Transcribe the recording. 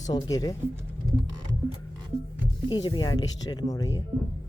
Sol geri. İyice bir yerleştirelim orayı.